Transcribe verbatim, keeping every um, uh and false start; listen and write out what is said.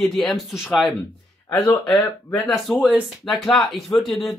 D Ms zu schreiben. Also, äh, wenn das so ist, na klar, ich würde dir eine